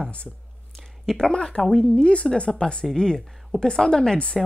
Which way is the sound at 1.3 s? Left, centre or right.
Left.